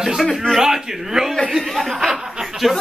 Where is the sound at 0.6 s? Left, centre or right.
Centre.